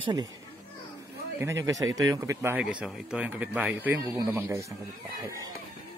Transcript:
Tingnan nyo guys, ito yung kapitbahay guys. Oh. Ito yung kapitbahay. Ito yung bubong naman guys ng kapitbahay.